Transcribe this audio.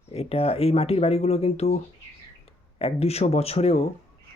এই মাটির বাড়িগুলো কিন্তু 100-200 বছরেও।